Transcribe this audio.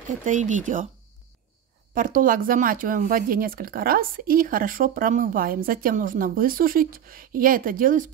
Это и видео. Портулак замачиваем в воде несколько раз и хорошо промываем. Затем нужно высушить. Я это делаю с